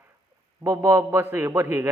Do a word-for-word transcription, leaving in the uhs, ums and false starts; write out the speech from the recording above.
บ่บ่บ่ซื้อบ่ถือ